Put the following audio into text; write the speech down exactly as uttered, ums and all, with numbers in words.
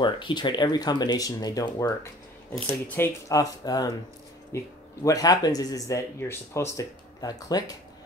Work. He tried every combination and they don't work. And so you take off, um, you, what happens is, is that you're supposed to uh, click.